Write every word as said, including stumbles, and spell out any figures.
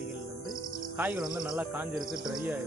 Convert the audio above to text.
வந்து காய்கள் வந்து நல்லா காஞ்சிருக்கு, ட்ரை ஆயிருக்கு.